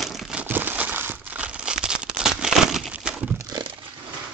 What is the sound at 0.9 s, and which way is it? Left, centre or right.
Crumpling, right.